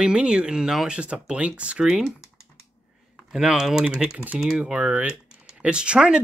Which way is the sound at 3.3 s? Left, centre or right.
Centre.